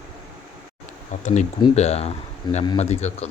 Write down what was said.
అతని గుండె నెమ్మదిగా.